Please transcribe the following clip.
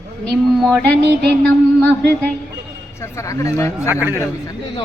ನಿಮ್ಮೊಡನಿದೆ ನಮ್ಮ ಹೃದಯ.